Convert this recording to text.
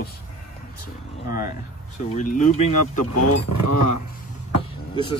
All right, so we're lubing up the bolt. This is